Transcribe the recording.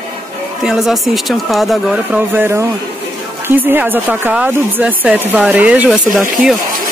Tem elas assim estampadas agora para o verão. R$ 15 atacado, 17 varejo, essa daqui, ó.